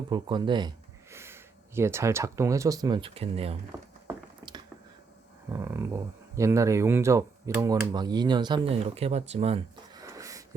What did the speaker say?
볼 건데 이게 잘 작동해 줬으면 좋겠네요. 뭐 옛날에 용접 이런 거는 막 2년 3년 이렇게 해봤지만.